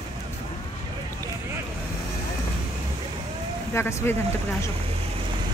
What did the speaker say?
Зараз вийдемо до пляжу.